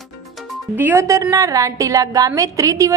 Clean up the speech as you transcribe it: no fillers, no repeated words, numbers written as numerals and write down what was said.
દિયોદરના રાંટીલા ગામે ત્રિદિવસીય.